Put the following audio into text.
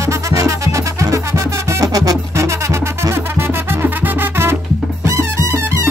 (no speech)